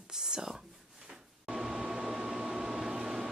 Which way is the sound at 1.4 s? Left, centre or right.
Centre.